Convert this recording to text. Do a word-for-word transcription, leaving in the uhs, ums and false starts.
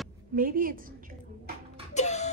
Maybe it's.